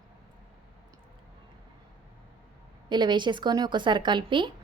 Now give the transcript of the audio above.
ఇలా వేసేసుకొని ఒకసారి కలిపి.